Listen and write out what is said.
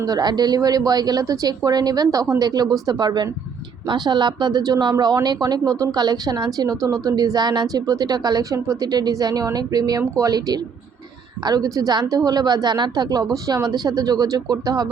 আর delivery boy গেলে তো check করে নেবেন, তখন দেখলে বুঝতে পারবেন। মাশাআল্লাহ, আপনাদের জন্য আমরা অনেক অনেক নতুন কালেকশন আনছি, নতুন নতুন ডিজাইন আনছি। প্রতিটা কালেকশন, প্রতিটা ডিজাইনই অনেক প্রিমিয়াম কোয়ালিটির। আরও কিছু জানতে হলে বা জানার থাকলে অবশ্যই আমাদের সাথে যোগাযোগ করতে হবে।